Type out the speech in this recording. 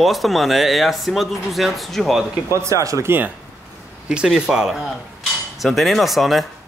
Gosta, mano, é acima dos 200 de roda. Quanto você acha, Luquinha? O que você me fala? Você não tem nem noção, né?